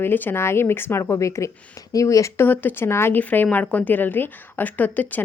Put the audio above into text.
ಇಲ್ಲಿ ಚೆನ್ನಾಗಿ ಮಿಕ್ಸ್ ಮಾಡ್ಕೋಬೇಕ್ರಿ. ನೀವು ಎಷ್ಟು ಹೊತ್ತು ಚೆನ್ನಾಗಿ ಫ್ರೈ ಮಾಡ್ಕೊತೀರಲ್ರಿ, ಅಷ್ಟೊತ್ತು.